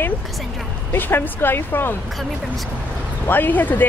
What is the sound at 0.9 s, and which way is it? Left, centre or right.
Speech, left.